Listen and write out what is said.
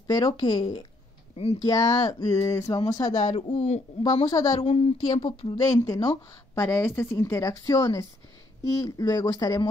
Espero que ya les vamos a dar un tiempo prudente, ¿no?, para estas interacciones y luego estaremos.